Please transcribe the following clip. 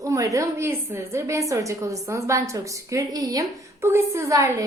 Umarım iyisinizdir. Beni soracak olursanız ben çok şükür iyiyim. Bugün sizlerle